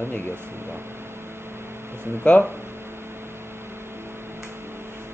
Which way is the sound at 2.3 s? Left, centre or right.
Centre.